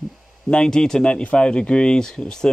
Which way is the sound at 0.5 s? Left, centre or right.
Centre.